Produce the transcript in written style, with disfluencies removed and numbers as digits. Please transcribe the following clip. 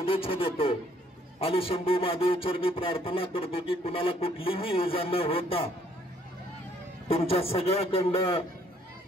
शुभेच्छा देतो आणि शंभू महादेव चरणी प्रार्थना करतो की कुणाला कुठलीही इजा न होता तुमच्या सगळ्याकडनं.